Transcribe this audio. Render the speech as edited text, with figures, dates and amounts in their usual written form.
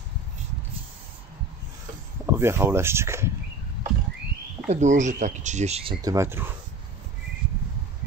No, wjechał leszczyk. Duży, taki 30 cm.